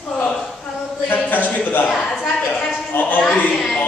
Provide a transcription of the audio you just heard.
Will probably Catch me at the back. Yeah, exactly. Yeah. Catch me in the back.